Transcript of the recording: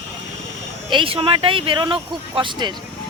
এই সময়টাই বেরোনো খুব কষ্টের।